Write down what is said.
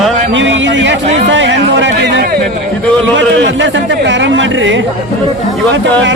ನೀವು ಇದು ಎಷ್ಟು ದಿವಸ ಹೆಂಗ್ ಹೋರಾಟ ಇದು? ಇದು ನೋಡ್ರಿ. ಮೊದಲೇ ಸರ್ತಿ ಪ್ರಾರಂಭ ಮಾಡ್ರಿ. ಇವತ್ತ.